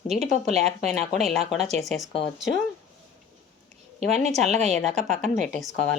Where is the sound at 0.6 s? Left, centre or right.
Centre.